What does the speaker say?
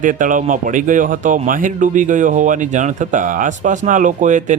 તે તળાવમાં પડી ગયો હતો. માહિર ડૂબી ગયો હોવાની જાણ થતાં આસપાસના લોકોએ તેને